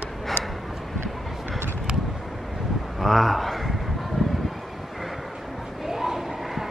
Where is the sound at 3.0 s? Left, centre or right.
Centre.